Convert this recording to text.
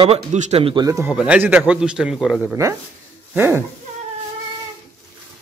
আবার দুষ্টামি করলে তো হবে না। এই যে দেখো, দুষ্টামি করা যাবে না। হ্যাঁ।